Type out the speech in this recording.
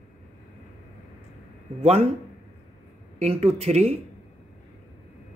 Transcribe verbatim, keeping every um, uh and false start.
One into three.